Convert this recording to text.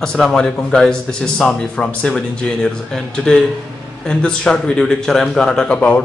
Assalamu alaikum guys, this is Sami from Civil Engineers, and today in this short video lecture I am gonna talk about